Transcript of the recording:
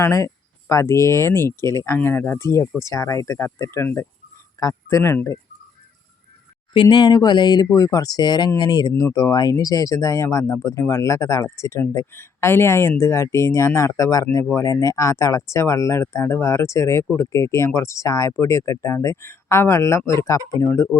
ആണ് പതിയെ നീക്കൽ. അങ്ങനെ ദാ തീയൊക്കെ ഉഷാറായിട്ട് കത്തുന്നുണ്ട്. പിന്നെ ഞാൻ കൊലയിൽ പോയി കുറച്ച് നേരം ഇങ്ങനെ ഇരുന്നു കേട്ടോ. അതിന് ശേഷം ദാ ഞാൻ വന്നപ്പോത്തിന് വെള്ളമൊക്കെ തിളച്ചിട്ടുണ്ട്. അതിൽ ഞാൻ എന്ത് കാട്ടി, ഞാൻ നേരത്തെ പറഞ്ഞ പോലെ തന്നെ ആ തിളച്ച വെള്ളം എടുത്താണ്ട് വേറെ ചെറിയ കുടുക്കയ്ക്ക് ഞാൻ കുറച്ച് ചായപ്പൊടിയൊക്കെ ഇട്ടാണ്ട് ആ വെള്ളം ഒരു കപ്പിനോട്.